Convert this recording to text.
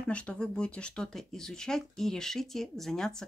Что вы будете что-то изучать и решите заняться.